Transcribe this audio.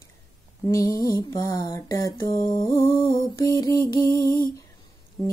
నీ పాటతో పెరిగి.